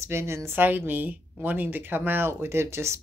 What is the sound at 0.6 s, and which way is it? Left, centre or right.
Speech, right.